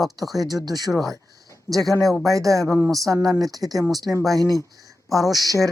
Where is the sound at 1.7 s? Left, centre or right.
Right.